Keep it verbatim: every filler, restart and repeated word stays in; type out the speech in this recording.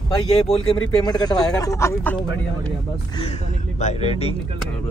भाई ये बोल के मेरी पेमेंट कटवाएगा तू कोई ब्लॉग। बढ़िया बढ़िया, बस ये बताने के लिए भाई रेडी।